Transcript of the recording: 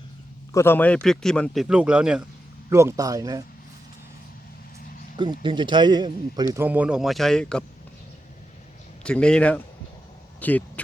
ก็ทำให้พริกที่มันติดลูกแล้วเนี่ยร่วงตายนะ จึงจะใช้ผลิตฮอร์โมนออกมาใช้กับ สิ่งนี้นะ ฉีด